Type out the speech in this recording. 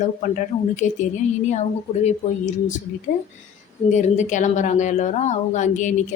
Love பண்ணுறாருன்னு உனக்கே தெரியும், இனி அவங்க கூடவே போய் இருன்னு சொல்லிட்டு இங்கேருந்து கிளம்புறாங்க எல்லோரும். அவங்க அங்கேயே நிற்க.